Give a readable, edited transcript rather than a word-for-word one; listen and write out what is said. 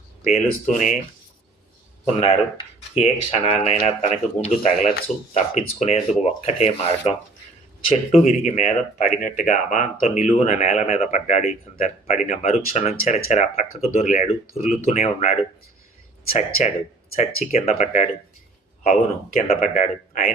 పేలుస్తూనే ఉన్నారు. ఏ క్షణాన్నైనా తనకు గుండు తగలచ్చు. తప్పించుకునేందుకు ఒక్కటే మార్గం. చెట్టు విరిగి మీద పడినట్టుగా అమాంతం నిలువున నేల మీద పడ్డాడు యుగంధర్. పడిన మరుక్షణం చెరచెర పక్కకు దొర్లాడు. దొర్లుతూనే ఉన్నాడు. చచ్చాడు. చచ్చి కింద పడ్డాడు. అవును, కింద పడ్డాడు. అయినా.